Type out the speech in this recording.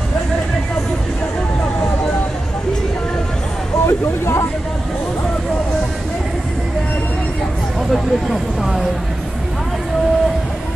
Oh, ja. Aber ich noch mal. Hallo.